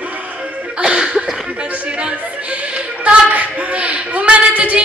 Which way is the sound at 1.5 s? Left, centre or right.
Right.